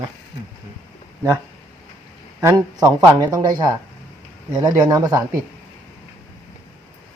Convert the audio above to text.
นะ นั้นสองฝั่งเนี่ยต้องได้ฉาก เดี๋ยวแล้วเดี๋ยวน้ำประสานปิด